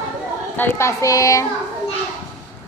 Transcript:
તારી પાસે.